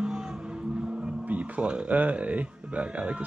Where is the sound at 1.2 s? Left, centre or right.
Right.